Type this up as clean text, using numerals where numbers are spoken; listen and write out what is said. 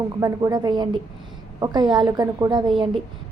కుంకుమను కూడా వేయండి. ఒక యాలుకను కూడా వేయండి.